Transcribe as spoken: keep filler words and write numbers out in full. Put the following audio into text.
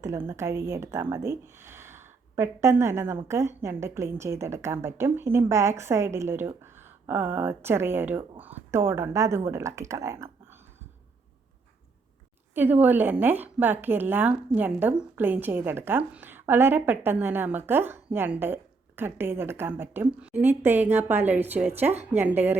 ത്തിലൊന്ന് കഴുകിയെടുത്താൽ മതി. പെട്ടെന്ന് തന്നെ നമുക്ക് ഞണ്ട് ക്ലീൻ ചെയ്തെടുക്കാൻ പറ്റും. ഇനി ബാക്ക് സൈഡിലൊരു ചെറിയൊരു തോടുണ്ട്, അതും കൂടെ ഇളക്കി കളയണം. ഇതുപോലെ തന്നെ ബാക്കിയെല്ലാം ഞണ്ടും ക്ലീൻ ചെയ്തെടുക്കാം. വളരെ പെട്ടെന്ന് തന്നെ നമുക്ക് ഞണ്ട് കട്ട് ചെയ്തെടുക്കാൻ പറ്റും. ഇനി തേങ്ങാപ്പാലൊഴിച്ച് വെച്ച ഞണ്ട് കറി.